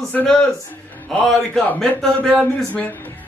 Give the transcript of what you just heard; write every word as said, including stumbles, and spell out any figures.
Nasılsınız? Harika. Meddah'ı beğendiniz mi?